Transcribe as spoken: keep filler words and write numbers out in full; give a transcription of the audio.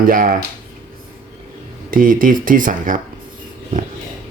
ยา ที่ที่ที่ใส่ครับ